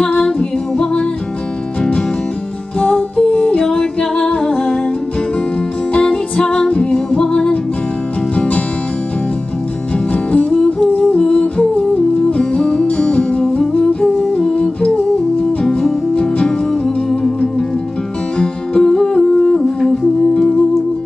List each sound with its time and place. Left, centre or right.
0.2 s music: left
2.8 s music: left
5.9 s music: left
10.1 s music: left
10.9 s humming: left
11.9 s music: left
13.4 s humming: centre
15.6 s music: centre